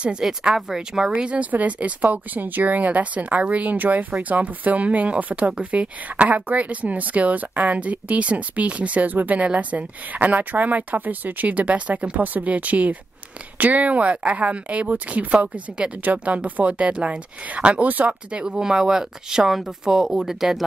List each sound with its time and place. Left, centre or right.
0.2 s speech: centre
1.1 s a woman's voice: right
18.4 s speech: centre